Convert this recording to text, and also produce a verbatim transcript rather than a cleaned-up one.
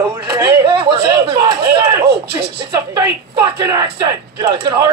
Hey, hey, what's happening? Fuck's sake! Oh, Jesus. It's a faint fucking accent! Get out of here.